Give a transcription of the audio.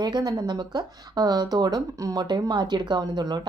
വേഗം തന്നെ നമുക്ക് തോടും മുട്ടയും മാറ്റിയെടുക്കാവുന്നതുള്ളൂ കേട്ടോ.